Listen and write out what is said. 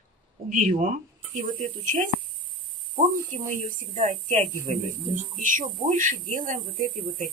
Уберем. И вот эту часть, помните, мы ее всегда оттягивали. Еще больше делаем вот этой вот.